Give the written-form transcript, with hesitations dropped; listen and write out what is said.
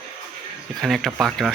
এখানে একটা পাকড়া।